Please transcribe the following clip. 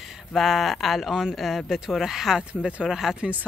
و الان به طور حتم این.